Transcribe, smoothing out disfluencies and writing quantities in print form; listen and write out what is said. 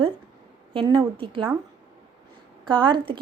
எண்ணெய் ஊற்றிக்கலாம். காரத்துக்கு.